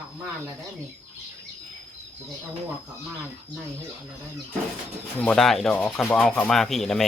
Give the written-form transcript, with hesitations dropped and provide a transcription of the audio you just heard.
เข้ามาแล้วได้นี่ สิได้เอางัวเข้ามาในฮั้วแล้วได้นี่ บ่ได้ดอก คันบ่เอาเข้ามาพี้นะแม